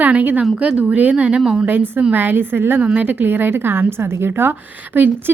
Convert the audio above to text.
ആണെങ്കിൽ നമുക്ക് ദൂരെ നിന്ന് തന്നെ മൗണ്ടൈൻസും വാലീസും എല്ലാം നന്നായിട്ട് ക്ലിയർ ആയിട്ട് കാണാൻ സാധിക്കും കേട്ടോ. അപ്പോൾ ഇച്ചിരി.